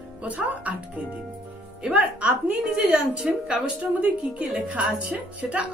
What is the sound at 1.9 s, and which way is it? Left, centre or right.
A woman's voice, right.